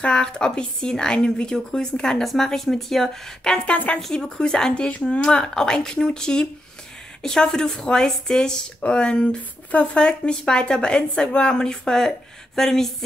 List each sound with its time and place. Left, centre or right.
0.0 s speech: centre
3.6 s speech: left
4.1 s speech: centre